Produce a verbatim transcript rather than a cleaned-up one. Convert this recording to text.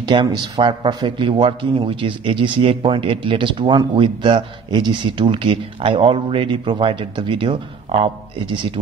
Cam is fire perfectly working, which is A G C eight point eight latest one with the A G C toolkit. I already provided the video of A G C toolkit.